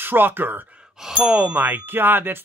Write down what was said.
Trucker. Oh my God, that's